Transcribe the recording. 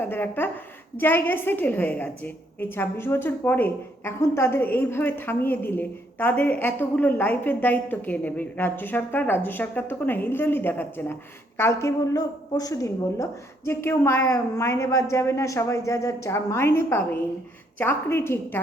তাদের একটা জায়গায় সেটেল হয়ে গেছে। এই 26 বছর পরে এখন তাদের এইভাবে থামিয়ে দিলে তাদের এতগুলো লাইফের দায়িত্ব কে নেবে? রাজ্য সরকার। রাজ্য সরকার তো কোনো হিলদলই দেখাচ্ছে না। কালকে বললো, পরশু দিন বললো যে কেউ মাইনে বাদ যাবে না, সবাই যা যা মাইনে পাবে, চাকরি ঠিকঠাক।